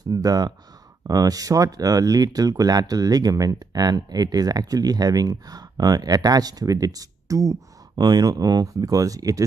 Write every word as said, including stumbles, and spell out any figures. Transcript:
The uh, short uh, lateral collateral ligament, and it is actually having uh, attached with its two, uh, you know, uh, because it is.